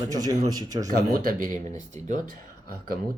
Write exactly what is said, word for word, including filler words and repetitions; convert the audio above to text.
За чужі гроші чого ж? Кому-то беременность идет, а кому-то.